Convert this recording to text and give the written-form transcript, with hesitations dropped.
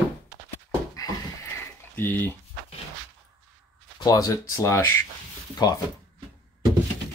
the closet slash coffin.